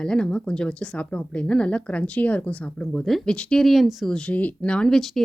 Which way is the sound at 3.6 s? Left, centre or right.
Centre.